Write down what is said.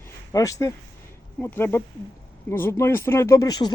Бачите? Ну, треба, ну, з одної сторони добре, що.